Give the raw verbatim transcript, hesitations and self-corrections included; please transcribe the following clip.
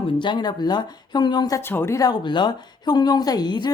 문장이라 불러? 형용사 절이라고 불러? 형용사 일을.